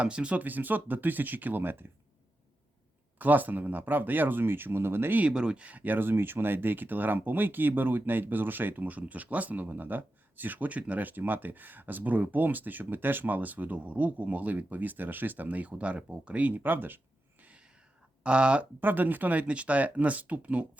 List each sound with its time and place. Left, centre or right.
0.0 s speech: right
0.3 s speech: right
3.2 s speech: right
5.3 s speech: centre; by 17.0 s right
18.2 s speech: right
18.8 s speech: right